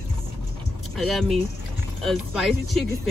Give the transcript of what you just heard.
I got me a spicy chicken.